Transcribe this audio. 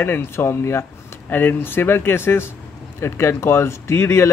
Insomnia. And in severe cases, it can cause derealization.